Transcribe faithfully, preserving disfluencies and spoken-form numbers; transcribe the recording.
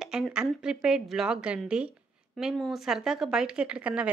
And unprepared vlog అండి. మేము సరదాగా బయటకి ఎక్కడికన్నా.